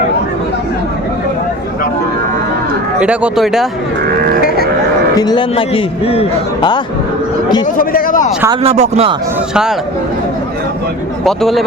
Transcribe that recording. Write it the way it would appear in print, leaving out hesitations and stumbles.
এটা কত? এটা কিনলেন নাকি? হ্যাঁ, কি ষাঁড় না বকনা? ষাঁড়। কত হলে?